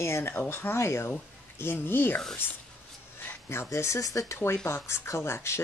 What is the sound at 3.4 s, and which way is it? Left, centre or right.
Speech, left.